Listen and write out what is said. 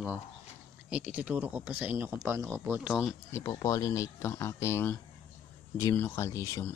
At ituturo ko pa sa inyo kung paano ko po itong ipopollinate tong aking Gymnocalycium.